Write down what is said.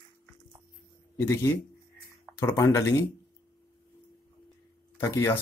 ये देखिए, थोड़ा पानी डालेंगे ताकि।